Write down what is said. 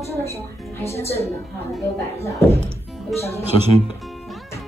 这的时候还是正的哈，你给我摆一下，小心。小心。